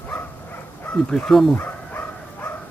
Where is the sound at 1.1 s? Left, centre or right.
Centre.